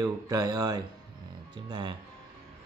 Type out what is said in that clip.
Trời ơi, chúng ta.